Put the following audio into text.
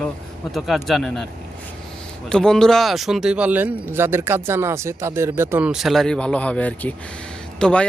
মতো কাজ জানেন আর কি। তো বন্ধুরা শুনতেই পারলেন, যাদের কাজ জানা আছে তাদের বেতন স্যালারি ভালো হবে আর কি। তো ভাই।